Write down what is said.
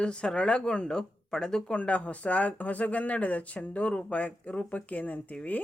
ಸರಳಗೊಂಡು ಪಡೆದುಕೊಂಡ ಹೊಸಗನ್ನಡದ ಛಂದೋ ರೂಪಕ್ಕೇನಂತೀವಿ?